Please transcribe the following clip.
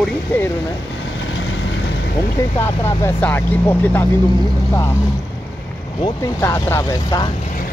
Inteiro, né? Vamos tentar atravessar aqui porque tá vindo muito carro. Vou tentar atravessar.